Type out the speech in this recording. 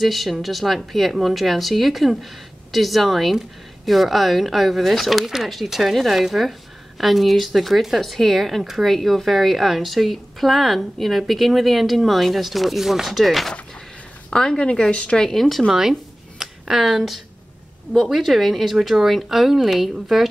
Just like Piet Mondrian. So you can design your own over this, or you can actually turn it over and use the grid that's here and create your very own. So you plan, you know, begin with the end in mind as to what you want to do. I'm going to go straight into mine, and what we're doing is we're drawing only